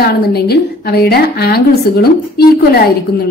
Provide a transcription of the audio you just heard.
ആണെന്നുണ്ടെങ്കിൽ അവയുടെ ആംഗിൾസുകളും ഈക്വൽ ആയിരിക്കും.